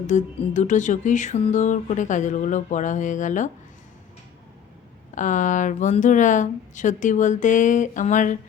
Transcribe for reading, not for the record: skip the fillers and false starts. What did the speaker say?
দুটো চোখেই সুন্দর করে কাজলগুলো পরা হয়ে গেল। আর বন্ধুরা, সত্যি বলতে আমার।